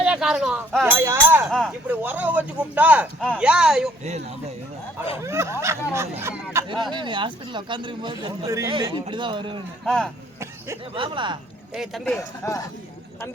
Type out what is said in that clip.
காரணம்? ஏயா, இப்படி உறவு வச்சு கூப்பிட்டா ஏன்? நீ ஹாஸ்பிட்டல் உட்காந்துருக்கும் போது தெரியும் இப்படிதான் வருவேன். ஏய் தம்பி.